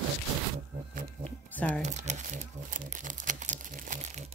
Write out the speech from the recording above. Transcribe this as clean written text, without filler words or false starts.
Sorry.